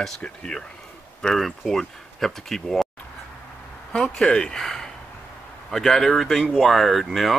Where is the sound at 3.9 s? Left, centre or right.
Centre.